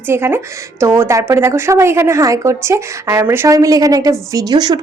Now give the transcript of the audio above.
এখানে। তো তারপরে দেখো সবাই এখানে হাই করছে, আর আমরা সবাই মিলে এখানে একটা ভিডিও শুট।